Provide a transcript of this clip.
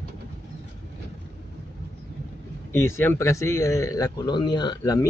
Y siempre sigue la colonia la misma.